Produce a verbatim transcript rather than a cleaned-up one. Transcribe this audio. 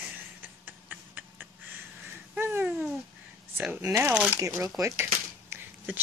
So now I'll get real quick the